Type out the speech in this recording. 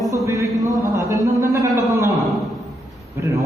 ഉപയോഗിക്കുന്നത് അത് അതിൽ നിന്ന് തന്നെ കണ്ടെത്തുന്നതാണ്. ഒരു.